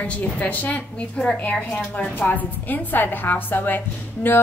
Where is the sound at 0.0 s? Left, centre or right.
Left.